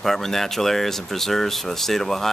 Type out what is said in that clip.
Department of Natural Areas and Preserves for the state of Ohio.